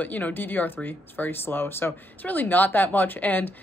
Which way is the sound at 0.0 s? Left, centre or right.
Left.